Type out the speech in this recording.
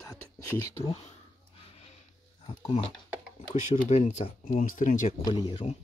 Dat filtru. Acum, cu șurubelnița vom strânge colierul.